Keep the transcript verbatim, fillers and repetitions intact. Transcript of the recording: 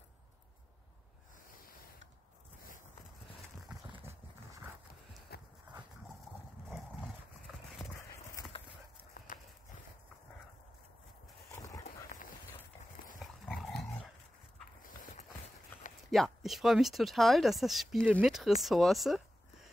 Ja, ich freue mich total, dass das Spiel mit Ressource.